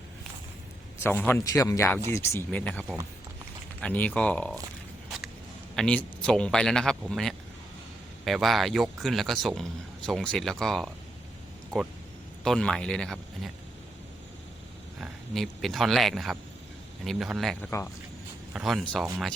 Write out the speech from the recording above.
สองท่อนเชื่อมยาว 24 เมตรนะครับผม อันนี้ส่งไปแล้วนะครับผมอันเนี้ย แปลว่ายกขึ้นแล้วก็ส่งเสร็จแล้วก็ กด ต้นใหม่เลยนะครับ อันเนี้ย นี่เป็นท่อนแรกนะครับ อันนี้เป็นท่อนแรกแล้วก็ เอาท่อนสองมา